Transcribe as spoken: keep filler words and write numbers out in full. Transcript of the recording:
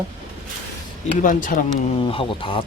일반 차량하고 다.